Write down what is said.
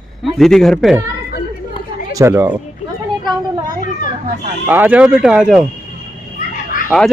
दीदी घर पे है? चलो आओ, आ जाओ बेटा, आ जाओ, आ जाओ।